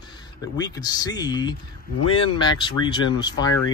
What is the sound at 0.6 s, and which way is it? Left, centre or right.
Speech, centre.